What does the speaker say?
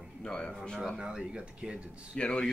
No, yeah, for sure. Now that you got the kids, it's Yeah, nobody.